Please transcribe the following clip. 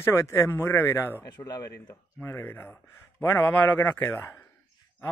Es muy revirado. Es un laberinto. Muy revirado. Bueno, vamos a ver lo que nos queda.